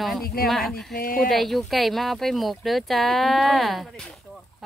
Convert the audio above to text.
มาอีกแล้ว มาอีกแล้ว ผู้ใดอยู่ใกล้มาเอาไปหมกเด้อจ้า